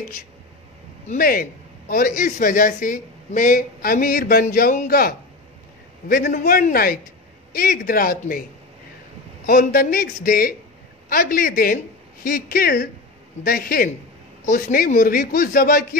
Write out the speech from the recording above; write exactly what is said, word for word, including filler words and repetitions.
Man, और इस वजह से मैं अमीर बन जाऊंगा। Within one night, एक रात में। On the next day, अगले दिन, he killed the hen, उसने मुर्गी को ज़बह किया।